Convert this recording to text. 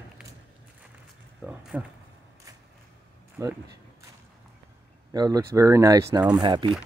So, yeah. But yard looks very nice now. I'm happy.